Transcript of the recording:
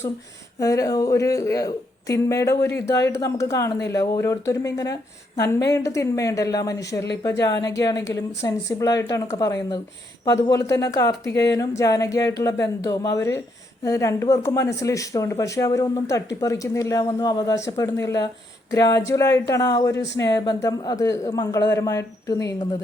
ഒരു തിന്മയുടെ ഒരു ഇതായിട്ട് നമുക്ക് കാണുന്നില്ല. ഓരോരുത്തരും ഇങ്ങനെ നന്മയുണ്ട് തിന്മയുണ്ട് എല്ലാ മനുഷ്യരിലും. ഇപ്പോൾ ജാനകിയാണെങ്കിലും സെൻസിബിളായിട്ടാണൊക്കെ പറയുന്നത്. അപ്പം അതുപോലെ തന്നെ കാർത്തികേയനും ജാനകിയായിട്ടുള്ള ബന്ധവും അവർ രണ്ടുപേർക്കും മനസ്സിൽ ഇഷ്ടമുണ്ട്. പക്ഷേ അവരൊന്നും തട്ടിപ്പറിക്കുന്നില്ല, ഒന്നും അവകാശപ്പെടുന്നില്ല. ഗ്രാജുവലായിട്ടാണ് ആ ഒരു സ്നേഹബന്ധം അത് മംഗളകരമായിട്ട് നീങ്ങുന്നത്.